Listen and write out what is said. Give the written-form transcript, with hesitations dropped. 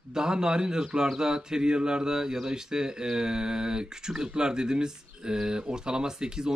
Daha narin ırklarda, terrierlarda ya da işte küçük ırklar dediğimiz ortalama 8-10